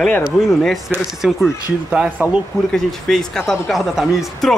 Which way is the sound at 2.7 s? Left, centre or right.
Centre.